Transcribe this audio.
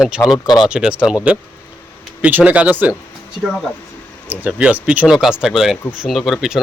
ঝালট করা আছে ড্রেসটার মধ্যে। পিছনে কাজ আছে? ছিটানো কাজ আছে। আচ্ছা ভিউয়ার্স, পিছনেও কাজ থাকবে, দেখেন খুব সুন্দর করে পিছনে।